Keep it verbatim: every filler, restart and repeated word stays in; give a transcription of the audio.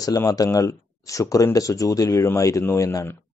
വസല്ലമ തങ്ങൾ ശുക്റിന്റെ സുജൂദിൽ വീഴുമായിരുന്നു എന്നാണ്.